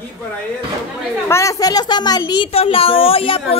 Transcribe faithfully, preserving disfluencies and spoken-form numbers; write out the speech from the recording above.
Para eso, pues. Para hacer los tamalitos, la olla.